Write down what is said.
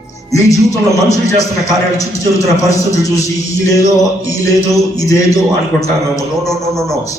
మీ జీవితంలో మనుషులు చేస్తున్న కార్యాలు, చుట్టూ జరుగుతున్న పరిస్థితులు చూసి ఈ లేదో, ఈ లేదో, ఇదేదో అనుకుంటున్నాము. No, no, no, no, no.